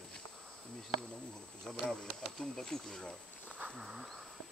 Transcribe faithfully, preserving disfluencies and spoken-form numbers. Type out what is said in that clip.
Ми сюди на угол забрали, а тумба тут лежала.